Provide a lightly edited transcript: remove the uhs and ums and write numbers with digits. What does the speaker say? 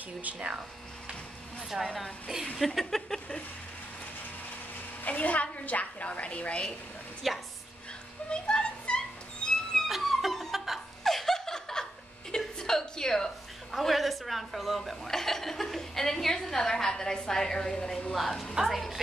Huge now. I'm gonna try it on. And you have your jacket already, right? Yes. Oh my god, it's so cute. It's so cute. I'll wear this around for a little bit more. And then here's another hat that I saw earlier that I loved because